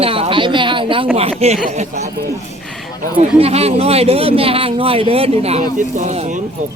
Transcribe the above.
ขายแม่ห้างนางใหม่ แม่ห้างน้อยเด้อแม่ห้างน้อยเด้อนี่นะ ติดต่อ06